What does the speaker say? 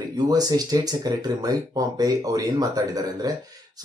USA State Secretary Mike Pompeo ಅವ್ರು ಏನ್ ಮಾತಾಡಿದ್ದಾರೆ ಅಂದ್ರೆ,